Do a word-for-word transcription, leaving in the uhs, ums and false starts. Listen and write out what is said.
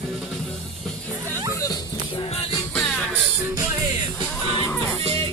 Money grabbers, go ahead.